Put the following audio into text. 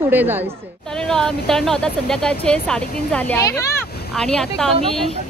पुढे जायचंय. तर मित्रांनो, आता संध्याकाळचे 3:30 झाले आहे आणि आता आम्ही.